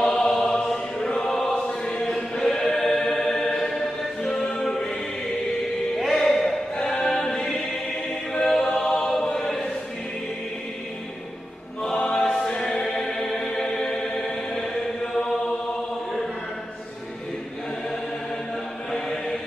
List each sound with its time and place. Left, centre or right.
0.0 s a sound: centre
0.7 s choir: centre
5.9 s music: centre
8.5 s a sound: centre
9.0 s choir: centre
12.0 s choir: centre
18.9 s chant: centre